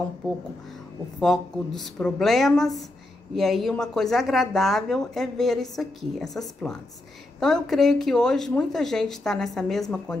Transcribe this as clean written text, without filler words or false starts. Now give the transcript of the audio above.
Um pouco o foco dos problemas, e aí uma coisa agradável é ver isso aqui, essas plantas. Então eu creio que hoje muita gente está nessa mesma condição.